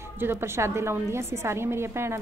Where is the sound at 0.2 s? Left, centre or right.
Right.